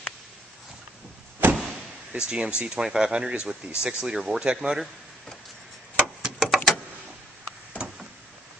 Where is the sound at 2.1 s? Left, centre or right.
Right.